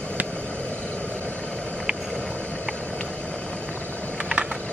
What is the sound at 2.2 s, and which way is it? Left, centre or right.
Vehicle, left.